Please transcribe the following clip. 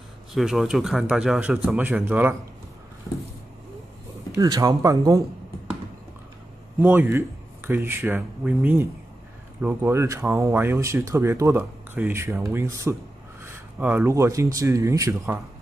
所以说就看大家是怎么选择了。日常办公、摸鱼可以选 Win Mini，如果日常玩游戏特别多的，可以选 Win 4。如果经济允许的话，